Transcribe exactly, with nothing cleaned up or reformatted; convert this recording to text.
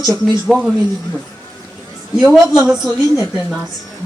Між Богом і людьми. Його благословіння для нас.